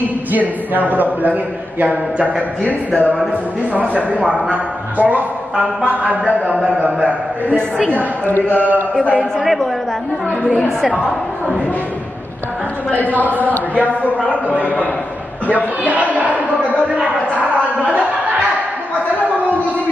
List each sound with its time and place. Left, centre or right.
0.8 s a man's voice: right
2.6 s speech: left
4.1 s a man's voice: right
4.9 s a man's voice: right
7.5 s a woman's voice: centre
7.9 s a man's voice: left
9.0 s speech: left
9.4 s a woman's voice: centre
12.9 s a man's voice: left
15.5 s a sound: right